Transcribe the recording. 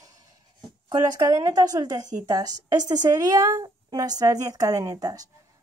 Con las cadenetas sueltecitas, este sería nuestras 10 cadenetas.